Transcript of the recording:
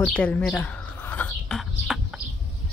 Hotel, mira.